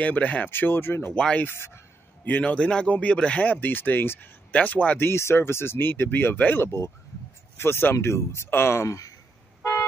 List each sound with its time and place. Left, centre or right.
0.0 s speech: left
0.5 s speech: left
1.1 s speech: centre
1.4 s a man's voice: left
2.5 s speech: centre; by 9.1 s left
9.6 s vehicle: left